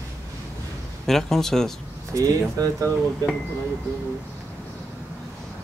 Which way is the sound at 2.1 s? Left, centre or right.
Right.